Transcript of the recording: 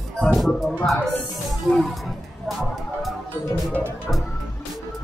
Santo Tomas.